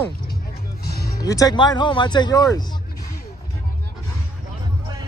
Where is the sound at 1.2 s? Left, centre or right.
Centre.